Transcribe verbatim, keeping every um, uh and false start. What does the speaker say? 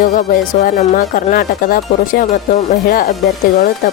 ಉದ್ಯೋಗ ಬಯಸುವ ನಮ್ಮ ಕರ್ನಾಟಕದ ಪುರುಷ ಮತ್ತು ಮಹಿಳಾ ಅಭ್ಯರ್ಥಿಗಳು.